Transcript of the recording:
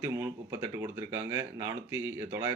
338 கொடுத்துருக்காங்க. 400 900.